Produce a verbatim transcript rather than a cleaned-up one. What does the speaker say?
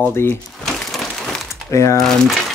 Aldi. And